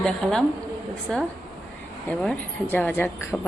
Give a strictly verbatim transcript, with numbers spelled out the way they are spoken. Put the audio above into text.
দেখালাম, দেখছো? এবার যাওয়া যাক।